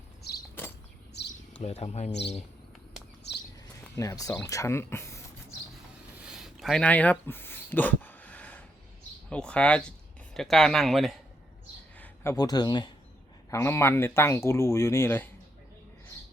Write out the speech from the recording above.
เลยทำให้มี แหนบสองชั้น ภายในครับ ดู ลูกค้าจะกล้านั่งไหมเนี่ย ถ้าพูดถึงนี่ ถังน้ำมันเนี่ยตั้งกูรูอยู่นี่เลย